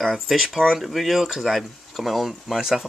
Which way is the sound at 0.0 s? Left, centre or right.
Centre.